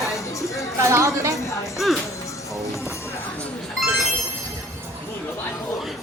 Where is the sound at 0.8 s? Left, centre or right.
Right.